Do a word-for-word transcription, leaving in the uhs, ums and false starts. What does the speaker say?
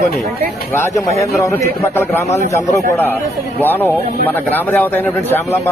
రాజమహేంద్రవరం చుట్టుపక్కల గ్రామాల నుంచి అందరూ కూడా బోనం మన గ్రామ దేవత అయినటువంటి శ్యామలాంబ.